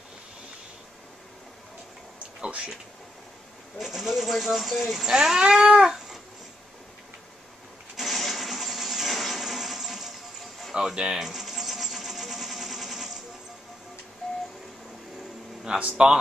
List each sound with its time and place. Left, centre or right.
2.4 s speech: right
3.7 s speech: centre
5.0 s cat: centre
7.9 s a sound: centre
10.7 s a sound: centre
14.2 s printer: centre
15.7 s speech: centre